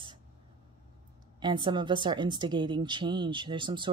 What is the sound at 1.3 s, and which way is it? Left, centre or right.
A woman's voice, centre.